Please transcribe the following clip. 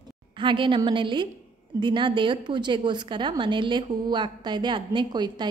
ಹಾಗೆ ನಮ್ಮನೇಲಿ ದಿನ ದೇವ್ರ ಪೂಜೆಗೋಸ್ಕರ ಮನೆಯಲ್ಲೇ ಹೂವು ಆಗ್ತಾಯಿದೆ, ಅದನ್ನೇ ಕೊಯ್ತಾ.